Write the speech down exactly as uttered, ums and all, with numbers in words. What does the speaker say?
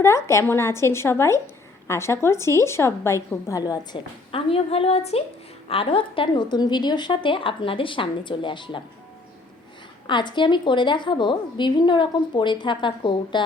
কেমন আছেন সবাই? আশা করছি সবাই খুব ভালো আছেন। আমিও ভালো আছি। আরও একটা নতুন ভিডিওর সাথে আপনাদের সামনে চলে আসলাম। আজকে আমি করে দেখাবো বিভিন্ন রকম পড়ে থাকা কৌটা।